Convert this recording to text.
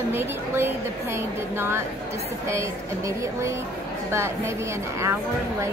Immediately, the pain did not dissipate immediately, but maybe an hour later.